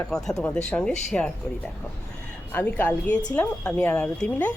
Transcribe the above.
কথা তোমাদের সঙ্গে শেয়ার করি। দেখো, আমি কাল গিয়েছিলাম, আমি আর আরতি মিলে।